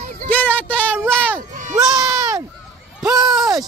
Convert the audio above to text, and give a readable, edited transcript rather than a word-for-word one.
Get out there and run! Run! Push!